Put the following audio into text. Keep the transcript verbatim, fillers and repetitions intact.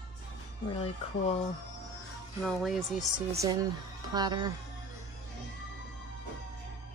Really cool little Lazy Susan platter.